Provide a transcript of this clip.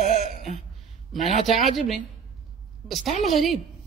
معناته عاجبني، بس طعمه غريب.